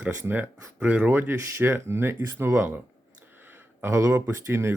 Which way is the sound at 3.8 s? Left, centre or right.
Right.